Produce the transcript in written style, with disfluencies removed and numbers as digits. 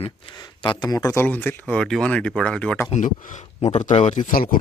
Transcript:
तर आता मोटर चालू होऊन जाईल. दिवा नाही, डिपो दिवा टाकून देऊ, मोटर तळ्यावरती चालू करू.